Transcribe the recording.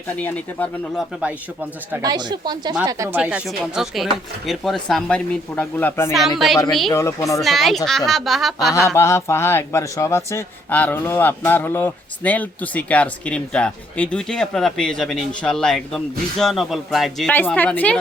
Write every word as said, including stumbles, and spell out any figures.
এটা নিয়ে নিতে পারবেন হলো আপনার বাইশশো পঞ্চাশ টাকা করে। বাইশশো পঞ্চাশ টাকা, ঠিক মাত্র বাইশশো পঞ্চাশ আছে, okay। করে। এরপরে সামবাইর মিন প্রোডাক্টগুলো আপনারা নিয়ে নিতে পারবেন, এটা হলো পনেরোশো পঞ্চাশ টাকা। আহা, বাহা, পাহা। আহা বাহা ফাহা একবারে সব আছে। আর হলো আপনার হলো স্নেল তুসিকার ক্রিমটা, এই দুইটাই আপনারা পেয়ে যাবেন ইনশাল্লাহ একদম রিজনেবল প্রাইস, যেহেতু আমরা Price থাকছে? নিজেরা।